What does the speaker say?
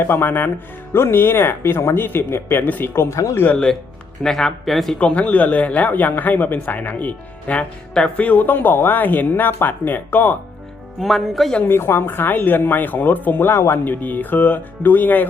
ประมาณนั้น รุ่นนี้เนี่ยปี 2020 เนี่ยเปลี่ยนเป็นสีกลมทั้งเรือนเลยนะครับเปลี่ยนเป็นสีกลมทั้งเรือนเลย แล้วยังให้มาเป็นสายหนังอีกนะแต่ feel ต้องบอกว่าเห็นหน้าปัดเนี่ยก็ มันก็ยังมีความคล้ายเรือนไมล์ของรถฟอร์มูล่าวันอยู่ดี คือดูยังไง